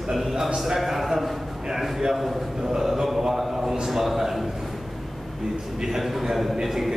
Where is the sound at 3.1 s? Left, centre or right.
Centre.